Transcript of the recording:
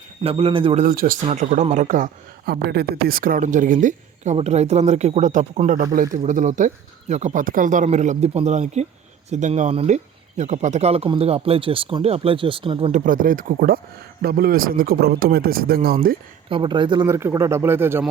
డబ్బులు అనేది విడుదల చేస్తున్నట్లు కూడా మరొక అప్డేట్ అయితే తీసుకురావడం జరిగింది. కాబట్టి రైతులందరికీ కూడా తప్పకుండా డబ్బులు అయితే విడుదలవుతాయి. ఈ యొక్క పథకాల ద్వారా మీరు లబ్ధి పొందడానికి సిద్ధంగా ఉండండి. ఈ యొక్క పథకాలకు ముందుగా అప్లై చేసుకోండి. అప్లై చేసుకున్నటువంటి ప్రతి రైతుకు కూడా డబ్బులు వేసేందుకు ప్రభుత్వం అయితే సిద్ధంగా ఉంది. కాబట్టి రైతులందరికీ కూడా డబ్బులు అయితే జమ.